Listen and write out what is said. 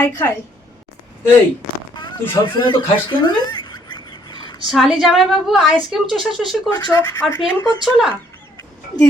খাই। এই, তুই সবসময় তো খাস কেন রে? শালি জামাইবাবু আইসক্রিম চোষাচুষি করছো আর প্রেম করছো না?